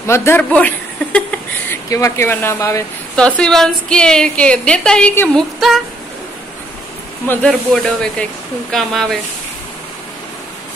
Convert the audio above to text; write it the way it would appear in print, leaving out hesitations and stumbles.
Motherboard, કેવા કેવા નામ આવે. તો શિવાંશ કે દેતા કે મુકતા મધરબોર્ડ હવે કઈક શું કામ આવે.